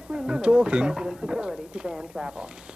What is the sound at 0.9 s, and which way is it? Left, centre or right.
Speech, right.